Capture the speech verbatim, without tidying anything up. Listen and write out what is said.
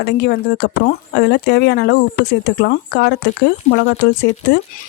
வதங்கி வந்ததுக்கப்புறம் அதில் தேவையான அளவு உப்பு சேர்த்துக்கலாம். காரத்துக்கு மிளகாத்தூள் சேர்த்து.